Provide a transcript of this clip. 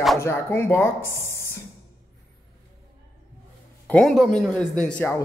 Já com box. Condomínio residencial.